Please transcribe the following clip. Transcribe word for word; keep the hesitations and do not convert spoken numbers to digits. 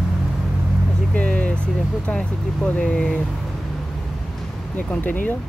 Así que si les gustan este tipo de, de contenido,